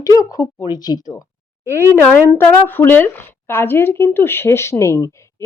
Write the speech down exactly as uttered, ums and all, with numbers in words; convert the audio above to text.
খুব পরিচিত। এই নয়নতারা ফুলের কাজের কিন্তু শেষ নেই।